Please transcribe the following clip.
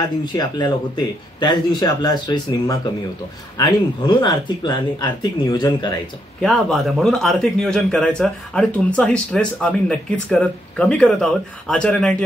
दिवशी आपल्याला होते त्याच दिवशी आपला स्ट्रेस निम्मा कमी होतो आणि म्हणून आर्थिक प्लॅनिंग, आर्थिक नियोजन करायचं. क्या बात आहे. म्हणून आर्थिक नियोजन करायचं आणि तुमचाही स्ट्रेस आम्ही नक्कीच कमी करत आहोत. आचार्य 90.